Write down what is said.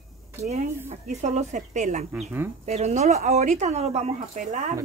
Miren, aquí solo se pelan. Pero ahorita no los vamos a pelar.